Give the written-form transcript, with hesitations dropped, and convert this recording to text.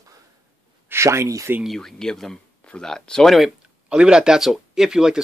shiny thing you can give them for that. So anyway, I'll leave it at that. So if you like this